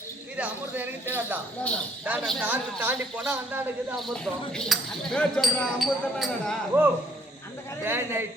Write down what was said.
இது அமிர்தம் எனக்கு தெரியாதா? நான் அந்த ஆற்று தாண்டி போனா அந்தாண்டுக்கு அமிர்தம். பேர் சொல்றேன், அமிர்தம் என்னடா? ஓ, டே நைட்.